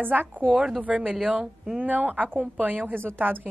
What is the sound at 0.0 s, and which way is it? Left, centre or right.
Speech, right.